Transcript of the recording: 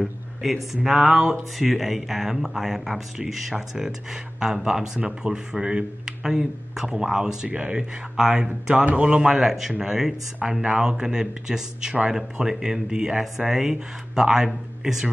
It's now 2 a.m. I am absolutely shattered, but I'm just gonna pull through. Only a couple more hours to go. I've done all of my lecture notes. I'm now gonna just try to put it in the essay, but it's